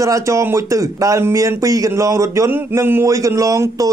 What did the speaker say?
រាចរណ៍មួយទិសដែលមាន2កន្លងរថយន្តនិង1កន្លងតូ។